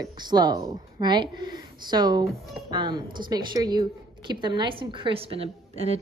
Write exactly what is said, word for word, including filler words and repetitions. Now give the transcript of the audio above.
Slow, right? So um, just make sure you keep them nice and crisp in a, in a